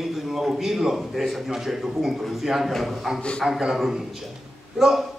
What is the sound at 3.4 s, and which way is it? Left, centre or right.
A man's voice, centre.